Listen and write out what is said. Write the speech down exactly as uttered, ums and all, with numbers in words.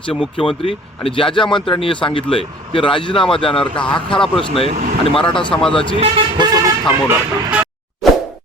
मुख्यमंत्री आणि ज्या ज्या मंत्र्यांनी हे सांगितलंय ते राजीनामा देणार का, हा खरा प्रश्न आहे. आणि मराठा समाजाची फसवणूक थांबवणार का?